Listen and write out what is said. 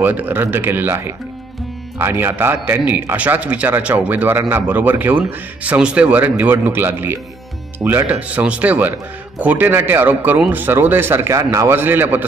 पद रद्द केलेलं आहे आणि आता त्यांनी अशाच विचाराच्या उमेदवारांना बरोबर घेऊन संस्थेवर निवडणूक लागली आहे. उलट संस्थेवर खोटे नाटे आरोप करून सर्वोदयसारख्या नावाजलेल्या.